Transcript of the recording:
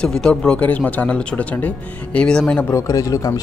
Without brokerage మా ఛానల్లో చూడొచ్చండి. ఏ విధమైన బ్రోకరేజ్లు, కమిషన్.